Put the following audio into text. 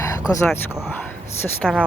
Козацького. Це стара.